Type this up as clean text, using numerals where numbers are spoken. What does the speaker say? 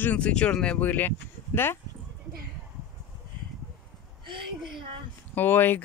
Джинсы черные были, да? Да. Ой,